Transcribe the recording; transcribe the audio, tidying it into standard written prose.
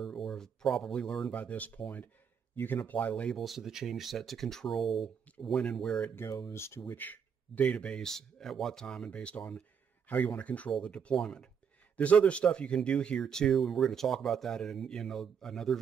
or have probably learned by this point, you can apply labels to the changeset to control when and where it goes to which database at what time and based on how you want to control the deployment. There's other stuff you can do here too, and we're going to talk about that in another